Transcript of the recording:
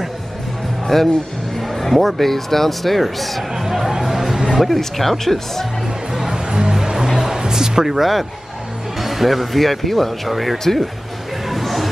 And more bays downstairs. Look at these couches. This is pretty rad. And they have a VIP lounge over here too.